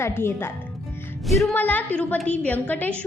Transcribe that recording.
येतात. तिरुमला तिरुपती व्यंकटेश्वर.